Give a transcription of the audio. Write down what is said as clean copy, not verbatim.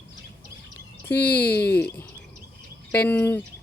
ที่ เป็น